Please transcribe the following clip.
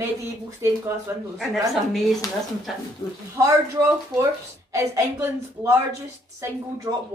Medieval stained glass windows. And it's amazing, isn't it? Hardraw Force is England's largest single drop.